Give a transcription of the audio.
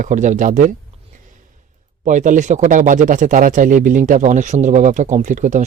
খরচ যাবে। যাদের 45 লক্ষ টাকা বাজেট আছে তারা চাইলে এই বিল্ডিংটা আপনার অনেক সুন্দরভাবে আপনার কমপ্লিট করতে পারেন।